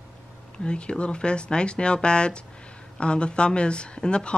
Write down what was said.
Really cute little fist, nice nail beds. The thumb is in the palm.